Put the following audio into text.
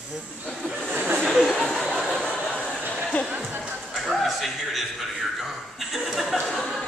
I heard you say here it is, but you're gone.